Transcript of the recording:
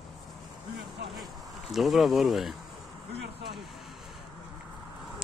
Dobra borba je.